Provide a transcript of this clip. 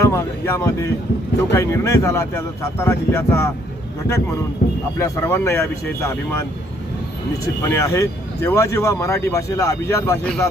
यामध्ये जो काही निर्णय झाला, त्याचा सातारा जिल्ह्याचा घटक म्हणून आपल्या सर्वांना याविषयीचा अभिमान निश्चितपणे आहे. जेव्हा जेव्हा मराठी भाषेला अभिजात भाषेचा